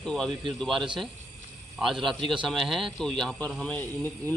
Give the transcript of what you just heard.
तो अभी फिर दोबारा से आज रात्रि का समय है, तो यहाँ पर हमें इन।